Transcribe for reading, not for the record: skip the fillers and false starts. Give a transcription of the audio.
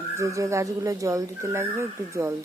যে যে গাছগুলো জল দিতে লাগবে একটু জল।